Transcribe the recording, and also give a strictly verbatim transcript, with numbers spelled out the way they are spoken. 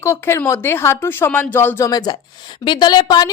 কক্ষের মধ্যে হাঁটু সমান জল জমে যায়। বিদ্যালয়ে পানি।